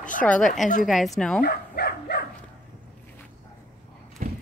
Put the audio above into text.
Charlotte, as you guys know.